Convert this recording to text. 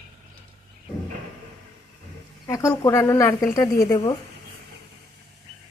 এখন কোরানো নারকেলটা দিয়ে দেব।